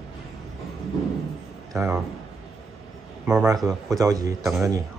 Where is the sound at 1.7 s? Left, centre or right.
Centre.